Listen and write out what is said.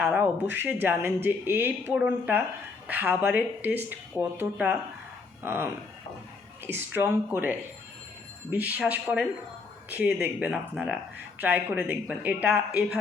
তারা অবশ্যই জানেন যে এই ফোড়নটা খাবারের টেস্ট কতটা স্ট্রং করে। বিশ্বাস করেন, খেয়ে দেখবেন আপনারা, ট্রাই করে দেখবেন। এটা এভাবে।